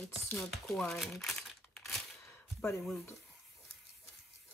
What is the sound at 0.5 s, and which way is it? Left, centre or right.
Speech, centre.